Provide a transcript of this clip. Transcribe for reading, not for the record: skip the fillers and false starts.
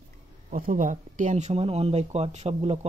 অথবা ট্যান সমান 1 বাই কট, সবগুলো।